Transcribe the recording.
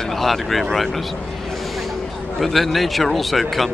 A higher degree of ripeness. But then nature also comes.